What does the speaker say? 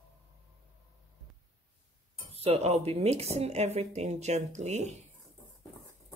So I'll be mixing everything gently.